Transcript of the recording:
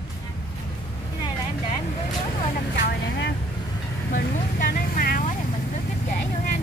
Cái này là em để em tưới nước thôi, đâm chồi nè ha. Mình muốn cho nó mau á thì mình cứ kích rễ vô ha.